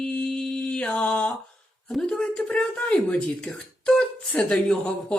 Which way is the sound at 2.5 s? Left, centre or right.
Left.